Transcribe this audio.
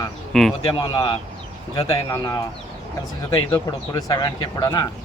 ಉದ್ಯಮವನ್ನು ಜೊತೆ, ನನ್ನ ಕೆಲಸದ ಜೊತೆ ಇದು ಕೂಡ ಕುರಿ ಸಾಗಾಣಿಕೆ ಕೂಡ.